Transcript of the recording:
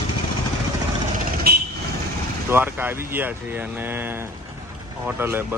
દ્વારકા આવી ગયા છીએ અને હોટલે.